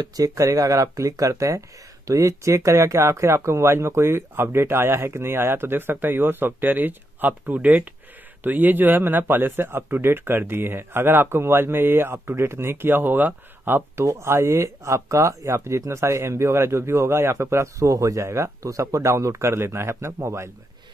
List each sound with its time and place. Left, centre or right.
0.0 s speech: right